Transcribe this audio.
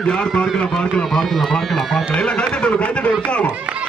யார் பார்க்கலாம் பார்க்கலாம் பார்க்கலாம் பார்க்கலாம் பார்க்கலாம். எல்லாம் கைத்தட்டு கைத்தட்டு உற்சாகமா.